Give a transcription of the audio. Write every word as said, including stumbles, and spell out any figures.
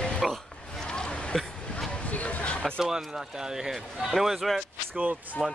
Oh. I still want to knock that out of your hand. Anyways, we're at school. It's lunch.